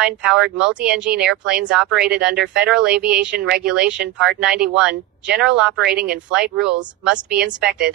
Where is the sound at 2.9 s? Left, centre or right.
Right.